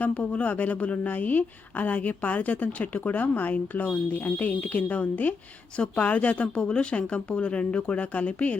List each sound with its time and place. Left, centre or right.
0.0 s a woman's voice: left
5.7 s a woman's voice: centre